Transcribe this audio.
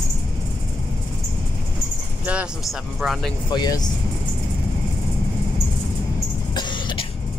There's some 7 branding for yous.